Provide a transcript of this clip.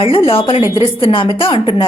వాళ్ళు లోపల నిద్రిస్తున్న ఆమెతో అంటున్నారు.